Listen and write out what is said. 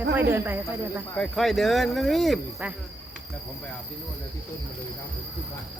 ค่อยๆเดินไปค่อยๆเดินไป ค่อยๆเดินไม่ต้องรีบ ไป แล้วผมไปอาบที่โน่นเลยที่ต้นมาเลยน้ำผมขึ้นมา